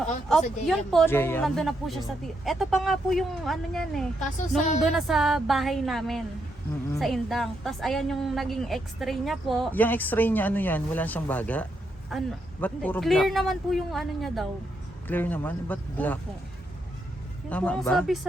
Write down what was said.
Opo, yun po, nung JM? nandun na po siya sa... Eto pa nga po yung ano niyan eh. Kaso sa Nung doon na sa bahay namin, sa Indang. Tapos ayan yung naging x-ray niya po. Yung x-ray niya, ano yan? Wala siyang baga? Ano, hindi, Ba't puro black? clear naman po yung ano niya daw. Clear naman. Ba't black? Opo. Yun po ang Tama ba? sabi sa